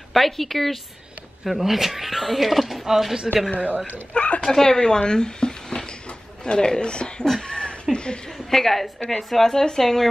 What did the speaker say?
Bye, Keekers. I don't know how to turn it off. Here, I'll just give them a real update. Okay, everyone. Oh, there it is. Hey guys. Okay, so as I was saying, we were